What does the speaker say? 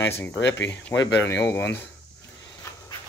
Nice and grippy. Way better than the old ones.